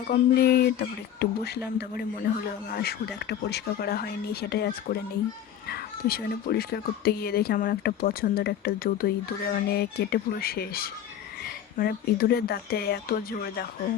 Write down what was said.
Complete. তারপরে একটু বসলাম, তারপরে মনে হলো আমার সুর একটা পরিষ্কার করা হয়নি, সেটাই আজ করে নেই। তো সেখানে পরিষ্কার করতে গিয়ে দেখি আমার একটা পছন্দের একটা জুতো ইঁদুরে মানে কেটে পুরো শেষ। মানে ইঁদুরের দাঁতে এত জোর দেখো।